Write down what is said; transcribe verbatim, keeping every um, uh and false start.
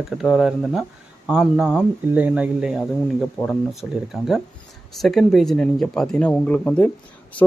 கற்றவராக இருந்ததுன்னா ஆம்னா ஆம், இல்லைன்னா இல்லை, அதுவும் நீங்கள் போடணும்னு சொல்லியிருக்காங்க. செகண்ட் பேஜில் நீங்கள் பார்த்தீங்கன்னா உங்களுக்கு வந்து.